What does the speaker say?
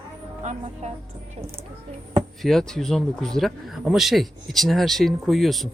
Ama fiyat çok güzel. Fiyat 119 lira. Ama şey, içine her şeyini koyuyorsun.